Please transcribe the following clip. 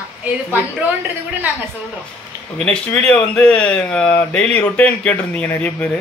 இது பண்றோன்றது கூட நாங்க சொல்றோம். Okay, next video வந்து எங்கள் டெய்லி ரொட்டீன் கேட்டிருந்தீங்க நிறைய பேர்.